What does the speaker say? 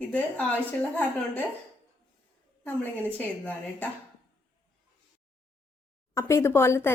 ഇത് ആവശ്യമുള്ള കാരണം കൊണ്ട് നമ്മളിങ്ങനെ ചെയ്തതാണ് കേട്ടോ. അപ്പോൾ ഇതുപോലെ തന്നെ.